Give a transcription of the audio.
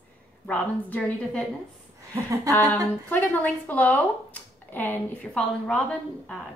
Robin's Journey to Fitness. Click on the links below, and if you're following Robin,